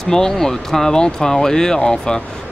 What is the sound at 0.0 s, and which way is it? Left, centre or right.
Speech, centre.